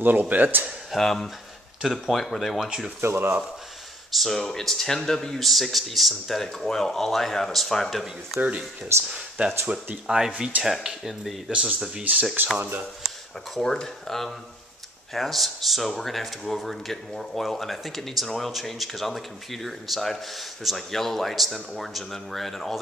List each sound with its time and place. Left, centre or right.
0.0 s speech: right
0.9 s speech: centre
1.8 s speech: centre
3.0 s speech: right
4.1 s speech: centre
8.4 s speech: right
10.0 s speech: centre
12.0 s speech: right
13.6 s speech: centre